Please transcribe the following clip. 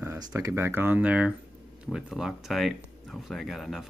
Stuck it back on there with the Loctite. Hopefully I got enough.